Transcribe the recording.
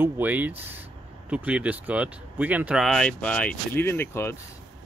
Two ways to clear this cut. We can try by deleting the cuts.